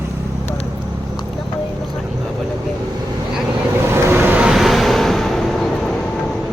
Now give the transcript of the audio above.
Na kami makain.